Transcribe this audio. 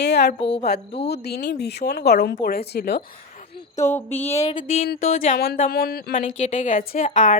আর বৌভাত দুদিনই ভীষণ গরম পড়েছিল। তো বিয়ের দিন তো যেমন তেমন মানে কেটে গেছে। আর।